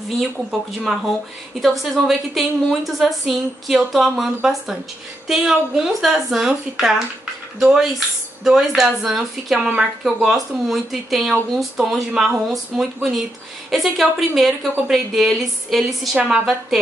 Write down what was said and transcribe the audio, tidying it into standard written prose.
Vinho com um pouco de marrom. Então vocês vão ver que tem muitos assim que eu tô amando bastante. Tem alguns da Zanphy, tá? Dois da Zanphy, que é uma marca que eu gosto muito e tem alguns tons de marrons muito bonito. Esse aqui é o primeiro que eu comprei deles, ele se chamava